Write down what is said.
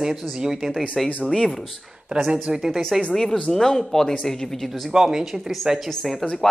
386 livros. 386 livros não podem ser divididos igualmente entre 740